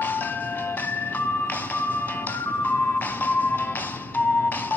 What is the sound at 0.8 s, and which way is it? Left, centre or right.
Music, left.